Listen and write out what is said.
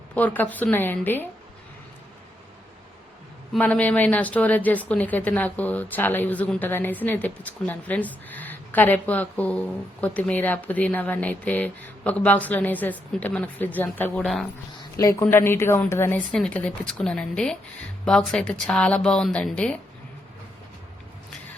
4 cups ఉన్నాయండి. మనం ఏమైనా స్టోరేజ్ చేసుకునేకైతే నాకు చాలా యూజ్గా ఉంటుంది అనేసి నేను తెప్పించుకున్నాను ఫ్రెండ్స్. కరివేపాకు, కొత్తిమీర, పుదీనా అవన్నీ అయితే ఒక బాక్స్లో వేసేసుకుంటే మనకు ఫ్రిడ్జ్ అంతా కూడా లేకుండా నీట్గా ఉంటుంది అనేసి నేను ఇట్లా తెప్పించుకున్నానండి. బాక్స్ అయితే చాలా బాగుందండి.